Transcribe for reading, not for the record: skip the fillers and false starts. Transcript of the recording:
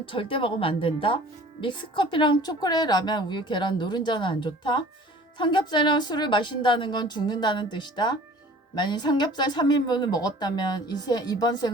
절대 먹으면 안 된다. 믹스커피랑 초콜릿, 라면, 우유, 계란, 노른자는 안 좋다. 삼겹살이랑 술을 마신다는 건 죽는다는 뜻이다. 만일 삼겹살 3인분을 먹었다면 이번 생.